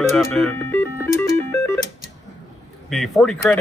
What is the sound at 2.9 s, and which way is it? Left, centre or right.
Speech, centre.